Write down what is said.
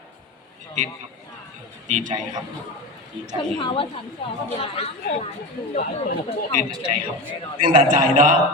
ตื่นเต้นครับ ดีใจครับ ดีใจ ตื้นตันใจครับ ตื้นตันใจเนาะ